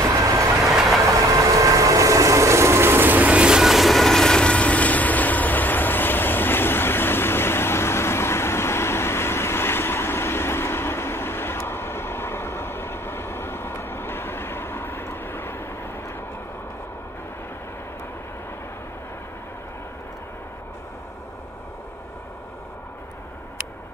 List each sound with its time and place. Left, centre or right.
0.0 s train: right
0.7 s vehicle: centre
1.1 s vehicle: right; by 15.9 s left